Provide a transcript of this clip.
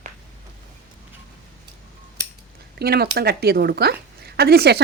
ഇങ്ങനെ മൊത്തം കട്ട് ചെയ്ത് കൊടുക്കുക. അതിനുശേഷം